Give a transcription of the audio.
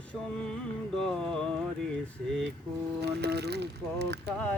সুন্দরী সে কোন রূপকার।